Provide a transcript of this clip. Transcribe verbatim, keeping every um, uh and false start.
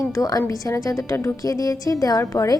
কিন্তু আমি বিছানা চাদরটা ঢুকিয়ে দিয়েছি, দেওয়ার পরে।